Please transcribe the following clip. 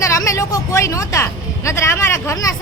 અમે લોકો કોઈ નહોતા, નતર અમારા ઘરના.